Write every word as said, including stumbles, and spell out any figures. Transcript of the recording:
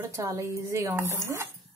చాలా ఈజీగా ఉంటుంది.